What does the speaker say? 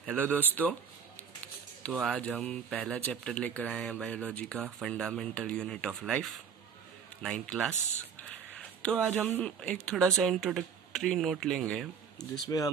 Hello दोस्तों, तो आज हम पहला चैप्टर लेकर आए हैं बायोलॉजी का, fundamental unit of life, 9th class. तो आज हम एक थोड़ा सा इंट्रोडक्टरी नोट लेंगे जिसमें हम